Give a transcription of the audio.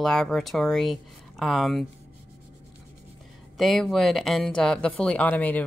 Laboratory, they would end up, the fully automated